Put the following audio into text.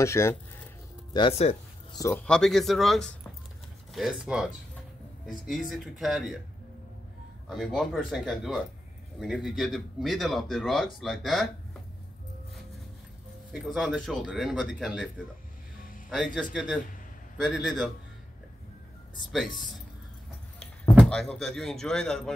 That's it. So how big is the rugs? This much. It's easy to carry it. I mean, one person can do it. I mean, if you get the middle of the rugs like that, it goes on the shoulder. Anybody can lift it up. And you just get a very little space. I hope that you enjoyed. I want